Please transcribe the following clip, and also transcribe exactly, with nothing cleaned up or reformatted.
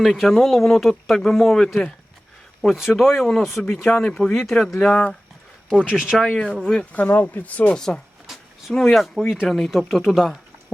Не тянуло, воно тут, так би мовити, от сюди воно собі тяне повітря для очищає в канал підсоса. Ну як повітряний, тобто туди.